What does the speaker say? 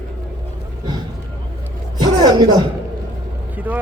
살아야 합니다.